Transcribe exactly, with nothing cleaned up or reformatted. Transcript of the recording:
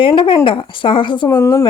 വേണ്ട വേണ്ട, സാഹസമൊന്നും.